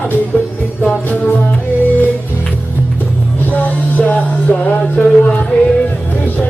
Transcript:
มีคนที่กอดเธอไว้ ฉันจะกอดเธอไว้ให้ฉัน